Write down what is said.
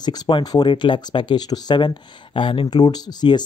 6.48 lakhs package to 7 and includes CS.